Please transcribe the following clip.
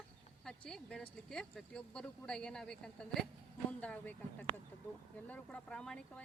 ಹಚ್ಚಿ ಬೆಳೆಸಲಿಕ್ಕೆ ಪ್ರತಿಯೊಬ್ಬರೂ ಕೂಡ ಏನಾಗಬೇಕಂತಂದರೆ ಮುಂದಾಗಬೇಕಂತಕ್ಕಂಥದ್ದು. ಎಲ್ಲರೂ ಕೂಡ ಪ್ರಾಮಾಣಿಕವಾಗಿ.